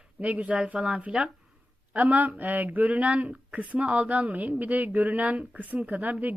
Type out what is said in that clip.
Ne güzel falan filan. Ama görünen kısmı aldanmayın. Bir de görünen kısım kadar bir de